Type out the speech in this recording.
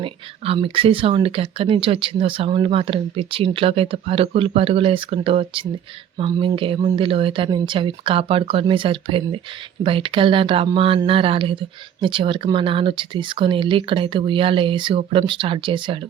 ఆ మిక్సీ సౌండ్కి ఎక్కడి నుంచి వచ్చిందో సౌండ్ మాత్రం వినిపించి ఇంట్లోకి అయితే పరుగులు పరుగులు వేసుకుంటూ వచ్చింది. మమ్మీ ఇంకేముంది, లోహిత నుంచి అవి కాపాడుకోవడమే సరిపోయింది. బయటికి వెళ్దాం రమ్మా అన్నా రాలేదు. చివరికి మా నాన్న వచ్చి తీసుకొని వెళ్ళి ఇక్కడైతే ఉయ్యాల వేసి ఊపడం స్టార్ట్ చేశాడు.